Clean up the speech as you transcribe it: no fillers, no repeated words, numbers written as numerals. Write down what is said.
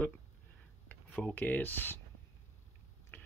Focus.